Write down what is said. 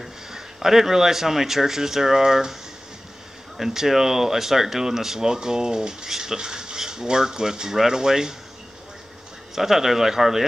I didn't realize how many churches there are until I start doing this local work with Reddaway. So I thought there was like hardly